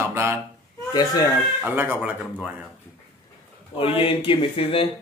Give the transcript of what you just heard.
कामरान, कैसे हैं आप? अल्लाह का बड़ा करम, दुआएं आपकी। और ये इनकी मिसेज हैं।